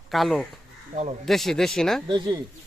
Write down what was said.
কালো। কালো। দেশি, দেশি না? দেশি।